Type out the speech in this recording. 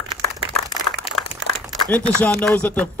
Inteshan knows that the